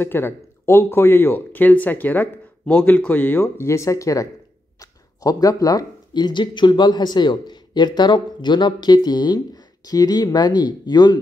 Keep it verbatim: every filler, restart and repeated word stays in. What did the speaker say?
Kerak. 올 거예요 kelsa kerak, 먹을 거예요 yesa kerak. Xo'p, gaplar. 일찍 출발하세요. Ertaroq jo'nab keting. 길이 많이 yo'l.